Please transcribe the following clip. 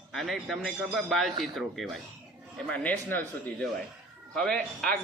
આને તમને ખબર બાલચિત્રો કહેવાય, એમાં નેશનલ સુધી જવાય. હવે આ.